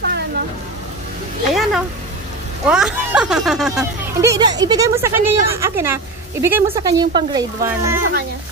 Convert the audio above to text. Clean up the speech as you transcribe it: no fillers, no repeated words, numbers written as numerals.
Ano? Ayan, oh. Wow. Hindi, ibigay mo sa kanya yung akin, ah. Ibigay mo sa kanya yung pang grade 1. Ano sa kanya?